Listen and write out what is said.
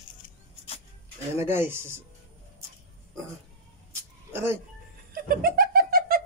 Ayan na guys. Aray.